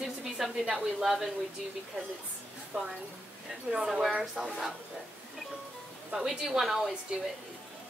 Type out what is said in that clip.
Seems to be something that we love and we do because it's fun. We don't want to wear ourselves out with it. But we do want to always do it.